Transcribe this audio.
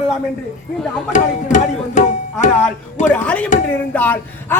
என்று இந்த அம்மன் ஆலயத்தை நாடி வந்தோம். ஆனால் ஒரு ஆலயம் என்று இருந்தால்